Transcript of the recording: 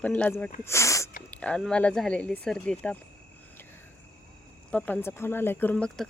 पण लाज वाटते आणि मला झालेली सर्दी ताप. पप्पांचा फोन आलाय, करून बघतं.